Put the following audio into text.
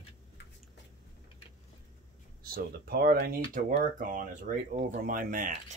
So the part I need to work on is right over my mat.